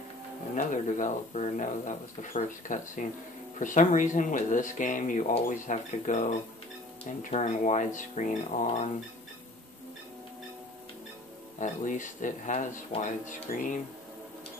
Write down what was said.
Another developer, no, that was the first cutscene. For some reason with this game, you always have to go and turn widescreen on. At least it has widescreen.